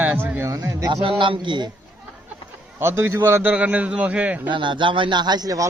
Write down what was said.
মানে আপনার নাম কি? অত কিছু বলার দরকার নেই তো তোমাকে। না না, জামাই না হাসলে ভালো।